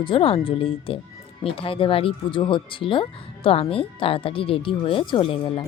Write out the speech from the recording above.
পুজোর অঞ্জলি দিতে। মিঠাইদের বাড়ি পুজো হচ্ছিল, তো আমি তাড়াতাড়ি রেডি হয়ে চলে গেলাম।